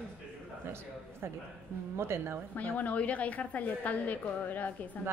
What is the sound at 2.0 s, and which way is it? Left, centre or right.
Speech, right.